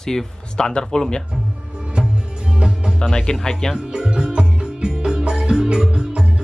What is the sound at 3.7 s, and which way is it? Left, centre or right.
Music, right.